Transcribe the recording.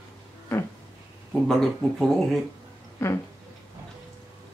Sono belli puzzolosi.